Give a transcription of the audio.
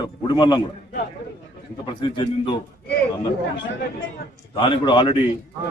గుడిమల్లం కూడా ఎంత ప్రసిద్ధి చెందిందో అందరికీ తెలుసు. దానికి కూడా ఆల్రెడీ.